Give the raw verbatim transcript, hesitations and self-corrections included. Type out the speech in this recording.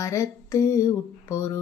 அறத்து உட்பொருள்.